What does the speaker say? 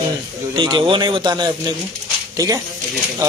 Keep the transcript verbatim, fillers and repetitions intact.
ठीक है, वो नहीं बताना है अपने को, ठीक है।